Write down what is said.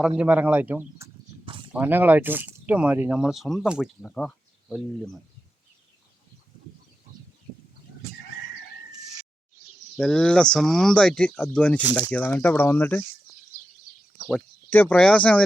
Orange മരങ്ങളായിട്ടും പനകളായിട്ടും ഇഷ്ടംമാതിരി നമ്മൾ സ്വന്തം കുഴിച്ചിട്ടുണ്ടാക്കാം. വലിയ മരം ഇതെല്ലാം സ്വന്തമായിട്ട് അധ്വാനിച്ചുണ്ടാക്കിയതാണ് കേട്ടോ. ഇവിടെ വന്നിട്ട് ഒറ്റ പ്രയാസം.